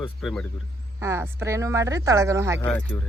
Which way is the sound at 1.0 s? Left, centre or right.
Centre.